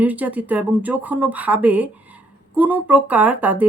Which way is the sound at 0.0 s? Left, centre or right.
Centre.